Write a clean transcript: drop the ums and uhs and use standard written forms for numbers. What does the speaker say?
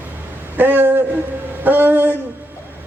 เออเออ